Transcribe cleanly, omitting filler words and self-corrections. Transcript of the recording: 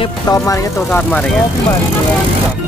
Top मारेंगे तो साथ मारेंगे।